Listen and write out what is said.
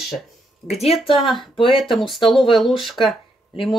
Где-то поэтому столовая ложка лимонного.